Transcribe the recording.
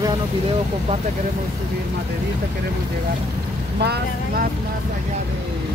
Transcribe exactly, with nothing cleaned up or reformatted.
Vean los videos, comparte, queremos subir más de vista, queremos llegar más, más, más allá de...